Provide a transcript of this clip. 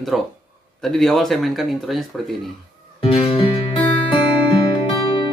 Intro. Tadi di awal saya mainkan intronya seperti ini.